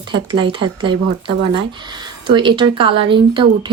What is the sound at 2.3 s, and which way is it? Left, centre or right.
A woman's voice, centre.